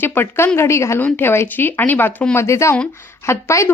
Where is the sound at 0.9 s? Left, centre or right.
Left.